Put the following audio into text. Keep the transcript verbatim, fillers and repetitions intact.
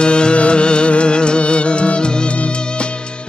(no speech)